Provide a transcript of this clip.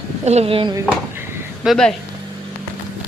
એટલે Pravinbhai, bye bye.